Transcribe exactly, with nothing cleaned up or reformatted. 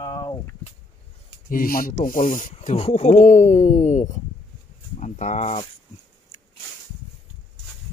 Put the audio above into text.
Wow. Ih. Madu tongkol. Tuh. Wow. Mantap.